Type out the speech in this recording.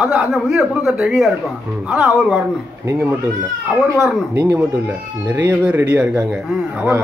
அது அந்த உயிரை கொடுக்க ரெடியாக இருக்கும். ஆனால் அவர் வரணும். நீங்கள் மட்டும் இல்லை, அவர் வரணும். நீங்கள் மட்டும் இல்லை, நிறைய பேர் ரெடியாக இருக்காங்க. அவர்.